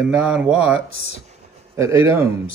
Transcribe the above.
9 watts at 8 ohms.